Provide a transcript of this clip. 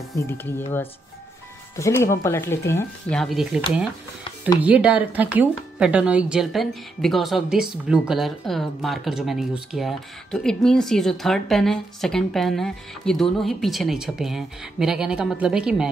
इतनी दिख रही है बस। तो चलिए अब हम पलट लेते हैं, यहाँ भी देख लेते हैं। तो ये डार्क था क्यों Pentatomic gel pen, because of this blue colour marker जो मैंने यूज़ किया है। तो it means ये जो थर्ड पेन है, सेकंड पेन है, ये दोनों ही पीछे नहीं छपे हैं। मेरा कहने का मतलब है कि मैं